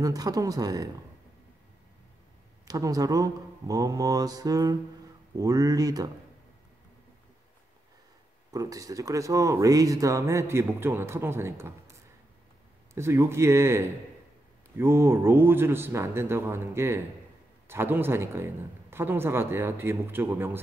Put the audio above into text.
타동사예요. 타동사로 뭐뭇을 올리다 그런 뜻이 되죠. 그래서 raise 다음에 뒤에 목적어는 타동사니까. 그래서 여기에 요 rose를 쓰면 안 된다고 하는 게 자동사니까 얘는 타동사가 돼야 뒤에 목적어 명사.